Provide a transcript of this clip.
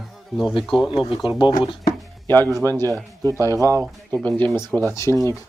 Nowy korbowód. Jak już będzie tutaj wał, to będziemy składać silnik.